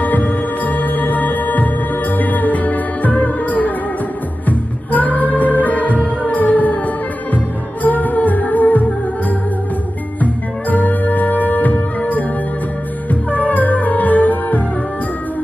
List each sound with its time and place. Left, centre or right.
0.0 s music: left
7.8 s music: left
10.2 s music: left